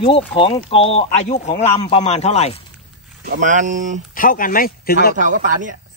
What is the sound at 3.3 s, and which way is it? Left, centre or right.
Speech, right.